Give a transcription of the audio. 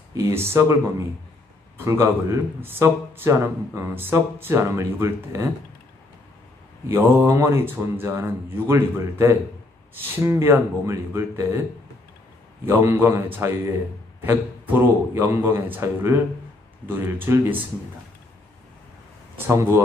이 썩을 몸이 불갑을 썩지 않음을 입을 때, 영원히 존재하는 육을 입을 때, 신비한 몸을 입을 때 영광의 자유에 100% 영광의 자유를 누릴 줄 믿습니다. 성부와.